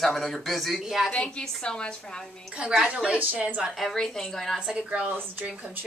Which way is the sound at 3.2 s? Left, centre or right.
Right.